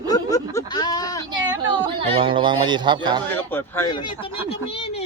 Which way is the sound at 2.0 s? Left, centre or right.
Centre.